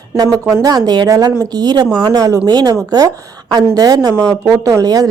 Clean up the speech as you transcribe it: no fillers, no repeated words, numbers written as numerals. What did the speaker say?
நமக்கு வந்து அந்த இடம்லாம் நமக்கு ஈரமானாலுமே நமக்கு அந்த நம்ம போட்டோம் இல்லையா,